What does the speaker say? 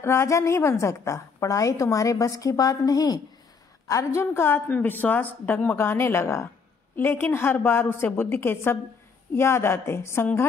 राजा नहीं बन सकता, पढ़ाई तुम्हारे बस की बात नहीं। अर्जुन का आत्मविश्वास डगमगाने लगा, लेकिन हर बार उसे बुद्ध के शब्द याद आते। संघर्ष।